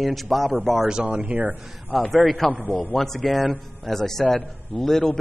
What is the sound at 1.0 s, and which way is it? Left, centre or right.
Speech, right.